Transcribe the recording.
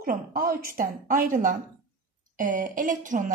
A3'ten ayrılan elektronlar.